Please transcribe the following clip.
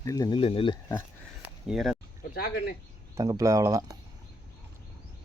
நில்லு நில்லு நில்லு. ஏற தங்கப்பிள்ளை, அவ்வளோதான்.